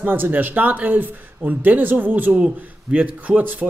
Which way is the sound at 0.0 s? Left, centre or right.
Right.